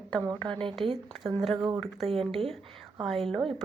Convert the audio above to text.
Tomato అనేటివి తొందరగా ఉడుకుతాయండి ఆయిల్లో. ఇప్పుడు.